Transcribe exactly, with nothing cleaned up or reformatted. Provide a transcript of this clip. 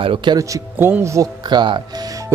Eu quero te convocar.